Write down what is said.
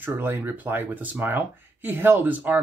Trelane replied with a smile. He held his arm.